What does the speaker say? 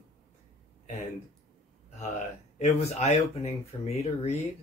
And it was eye-opening for me to read.